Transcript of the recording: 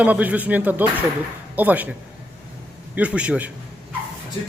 Ma być wysunięta do przodu. O właśnie. Już puściłeś.